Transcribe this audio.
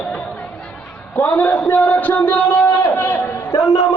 काँग्रेसने आरक्षण दिलं नाही त्यांना.